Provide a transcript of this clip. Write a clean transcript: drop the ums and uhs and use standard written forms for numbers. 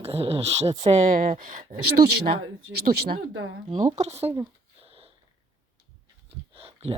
Це штучна. Штучна. Ну, да. Ну, красиво.